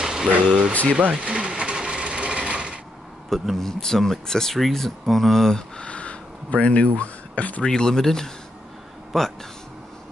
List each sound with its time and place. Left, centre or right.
0.0 s speech: centre
1.1 s sewing machine: right
3.3 s speech: centre
5.8 s a sound: left
7.0 s speech: left
7.6 s speech: centre